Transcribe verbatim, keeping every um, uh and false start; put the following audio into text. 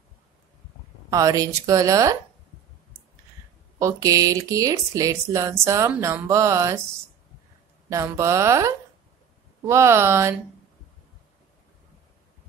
Orange color. Okay kids, let's learn some numbers. Number one.